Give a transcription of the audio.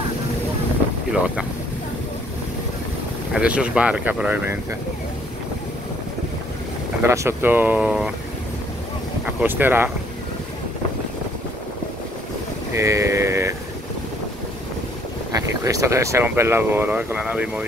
Pilota. Adesso sbarca probabilmente. Andrà sotto, accosterà e anche questo deve essere un bel lavoro, con la nave in movimento.